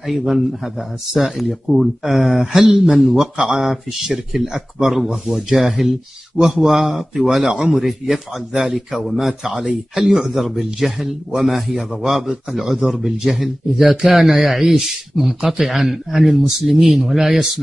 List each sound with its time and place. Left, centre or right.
0.0 s speech: centre
3.2 s a man's voice: centre
4.1 s a man's voice: centre
9.3 s a man's voice: centre